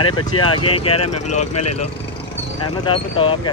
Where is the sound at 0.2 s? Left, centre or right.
Centre.